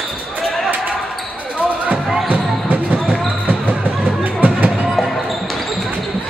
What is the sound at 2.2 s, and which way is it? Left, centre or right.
Basketball bounce, right.